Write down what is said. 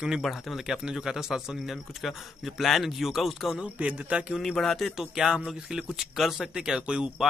क्यों नहीं बढ़ाते, मतलब कि आपने जो कहा था 799 कुछ का जो प्लान है जियो का, उसका उन्होंने वैधता क्यों नहीं बढ़ाते। तो क्या हम लोग इसके लिए कुछ कर सकते, क्या कोई उपाय?